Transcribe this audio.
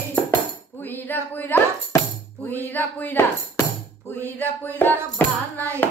পুইরা পুইরা পুইরা পুইরা পুইরা পুইরা বানাই।